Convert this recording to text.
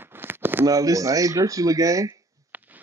What? Now listen, I ain't dirty, little gang.